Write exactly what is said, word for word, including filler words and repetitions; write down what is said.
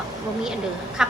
บ่มีอันเดอครับ.